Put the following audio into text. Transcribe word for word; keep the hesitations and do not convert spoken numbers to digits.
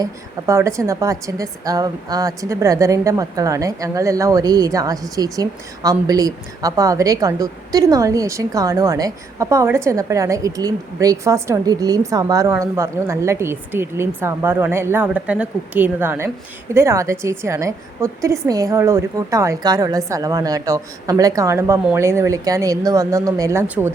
അപ്പോൾ അവിടെ ചെന്നപ്പോൾ അച്ഛന്റെ അച്ഛന്റെ ബ്രദറിന്റെ മക്കളാണ്. ഞങ്ങളെല്ലാം ഒരേ ഏജ്, ആശ ചേച്ചിയും അമ്പിളിയും. അപ്പോൾ അവരെ കണ്ടു, ഒത്തിരി നാളിന് ശേഷം കാണുവാണ്. അപ്പോൾ അവിടെ ചെന്നപ്പോഴാണ് ഇഡ്ഡലിയും ബ്രേക്ക്ഫാസ്റ്റ് ഉണ്ട്, ഇഡ്ഡലിയും സാമ്പാറുമാണെന്ന് പറഞ്ഞു. നല്ല ടേസ്റ്റി ഇഡ്ഡലിയും സാമ്പാറുമാണ്, എല്ലാം അവിടെ തന്നെ കുക്ക് ചെയ്യുന്നതാണ്. ഇത് രാധ ചേച്ചിയാണ്. ഒത്തിരി സ്നേഹമുള്ള ഒരു കൂട്ടം ആൾക്കാരുള്ള സ്ഥലമാണ് കേട്ടോ. നമ്മളെ കാണുമ്പോൾ മോളേന്ന് വിളിക്കാൻ, എന്ന് വന്നെന്നും എല്ലാം ചോദിക്കും.